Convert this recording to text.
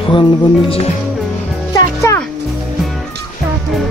फुकाल्नु पर्ने रहेछ। चाचा।